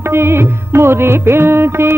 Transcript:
మురిపించి.